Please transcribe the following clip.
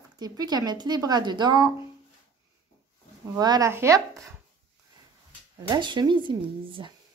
T'as plus qu'à mettre les bras dedans. Voilà, et hop, la chemise est mise.